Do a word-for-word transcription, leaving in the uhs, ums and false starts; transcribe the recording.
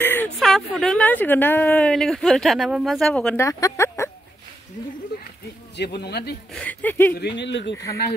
साहा फुदुंनांसिगोन नै लोगोफोर, दानाबा मा जाबावगोन दा। जेबो नङा दे, ओरैनो लोगोआव थाना।